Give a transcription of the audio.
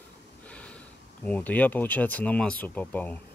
Вот, и я, получается, на массу попал.